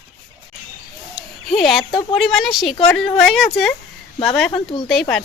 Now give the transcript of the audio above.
এত পরিমাণে শিকড় হয়ে গেছে, বাবা এখন তুলতেই পারছে।